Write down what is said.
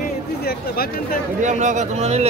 আমরা তোমরা নিলে।